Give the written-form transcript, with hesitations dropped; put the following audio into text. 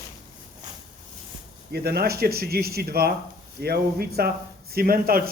1132 jałowica Simmental.